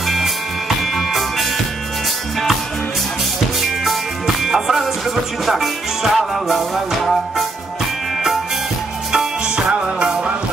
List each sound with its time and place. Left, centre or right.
0.0 s music: centre
3.8 s music: centre
9.1 s music: centre